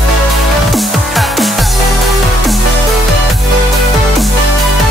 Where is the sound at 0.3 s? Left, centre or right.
Centre.